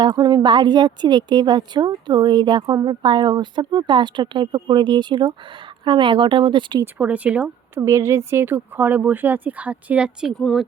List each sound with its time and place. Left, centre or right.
0.2 s a woman's voice: right
2.8 s a woman's voice: right
5.8 s speech: right
6.8 s speech: centre
7.8 s speech: right; by 10.2 s centre
10.3 s a woman's voice: centre